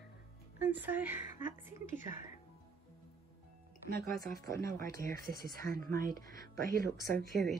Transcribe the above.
And so that's Indigo. Now guys, I've got no idea if this is handmade, but he looks so cute.